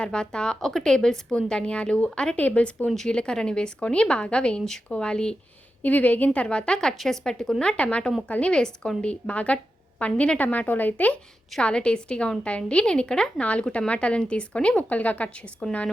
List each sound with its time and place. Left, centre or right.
0.0 s a woman's voice: centre
5.8 s a woman's voice: left; by 7.5 s centre
7.6 s a woman's voice: left